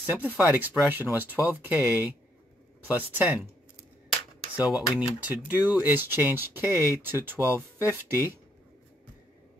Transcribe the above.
Simplified expression was 12k plus 10. So what we need to do is change k to 1250.